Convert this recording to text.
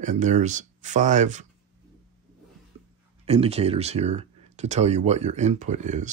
And there's 5 indicators here to tell you what your input is.